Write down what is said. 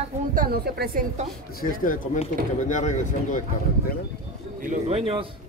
Junta no se presentó. Sí, es que le comento que venía regresando de carretera. ¿Y los dueños?